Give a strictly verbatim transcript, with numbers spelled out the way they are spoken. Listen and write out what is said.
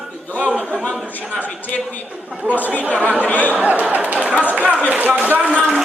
Главнокомандующий нашей церкви, пресвитер Андрей, расскажет, когда нам.